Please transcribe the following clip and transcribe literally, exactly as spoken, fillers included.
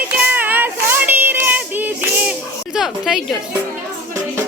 ક્યાં છોડી રે દીધી. જો થઈ ગયો.